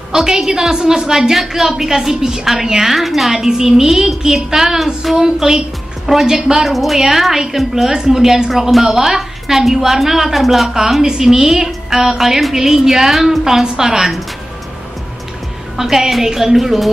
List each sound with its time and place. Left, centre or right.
0.1 s a woman's voice: centre
1.3 s a woman's voice: centre
3.4 s a woman's voice: centre
6.7 s a woman's voice: centre
8.5 s a woman's voice: centre
11.0 s a woman's voice: centre
15.8 s a woman's voice: centre